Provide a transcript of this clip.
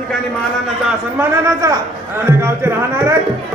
ठिकाणी मानानं जा, सन्मानानं जा. कोण्या गावचे राहणार आहेत?